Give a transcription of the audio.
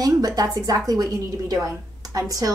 But that's exactly what you need to be doing until